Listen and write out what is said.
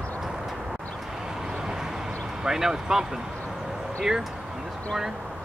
Right now it's bumping here on this corner.